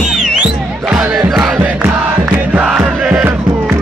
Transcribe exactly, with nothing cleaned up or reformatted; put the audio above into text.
Dale, dale, dale, dale.